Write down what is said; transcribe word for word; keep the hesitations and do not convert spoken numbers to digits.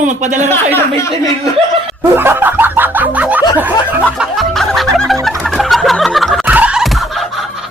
Magpadala na sa'yo ng twenty mil.